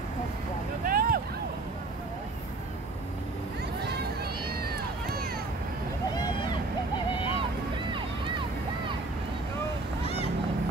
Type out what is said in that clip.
Go, go!